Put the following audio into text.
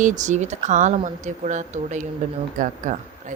జీవిత కాలం అంతా కూడా తోడయుండును గాక.